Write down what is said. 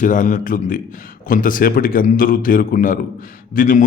రాలినట్లుంది. కొంతసేపటికి అందరూ తేరుకున్నారు. దీన్ని.